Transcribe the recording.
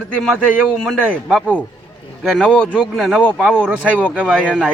ધરતી માથે એવું મંડાય બાપુ કે નવો જુગ ને નવો પાવો રસાવ્યો કહેવાય એના.